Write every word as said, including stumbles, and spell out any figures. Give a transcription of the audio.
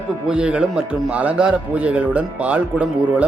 பூஜைகளும் மற்றும் அலங்கார பூஜைகளுடன் பால்குடம் ஊர்வலம்.